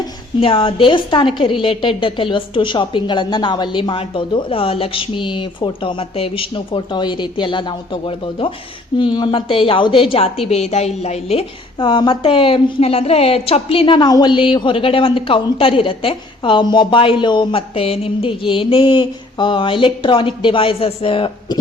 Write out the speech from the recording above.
ದೇವಸ್ಥಾನಕ್ಕೆ ರಿಲೇಟೆಡ್ ಕೆಲವಷ್ಟು ಶಾಪಿಂಗ್ಗಳನ್ನು ನಾವಲ್ಲಿ ಮಾಡ್ಬೋದು. ಲಕ್ಷ್ಮಿ ಫೋಟೋ ಮತ್ತು ವಿಷ್ಣು ಫೋಟೋ ಈ ರೀತಿ ಎಲ್ಲ ನಾವು ತೊಗೊಳ್ಬೋದು. ಮತ್ತು ಯಾವುದೇ ಜಾತಿ ಭೇದ ಇಲ್ಲ ಇಲ್ಲಿ. ಮತ್ತು ಏನಂದರೆ ಚಪ್ಪಲಿನ ನಾವು ಅಲ್ಲಿ ಹೊರಗಡೆ ಒಂದು ಕೌಂಟರ್ ಇರುತ್ತೆ. ಮೊಬೈಲು ಮತ್ತು ನಿಮ್ಮದು ಏನೇ ಎಲೆಕ್ಟ್ರಾನಿಕ್ ಡಿವೈಸಸ್.